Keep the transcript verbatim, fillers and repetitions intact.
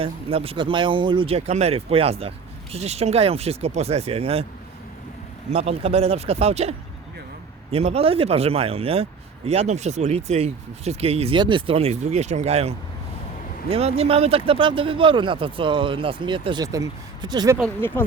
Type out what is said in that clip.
Na przykład mają ludzie kamery w pojazdach. Przecież ściągają wszystko posesję, nie? Ma pan kamerę na przykład w aucie? Nie mam. Nie ma pan, ale wie pan, że mają, nie? I jadą przez ulicę i wszystkie i z jednej strony, i z drugiej ściągają. Nie, ma, nie mamy tak naprawdę wyboru na to, co nas... Ja też jestem... Przecież wie pan, niech pan